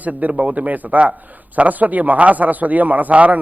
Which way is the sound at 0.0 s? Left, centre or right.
Right.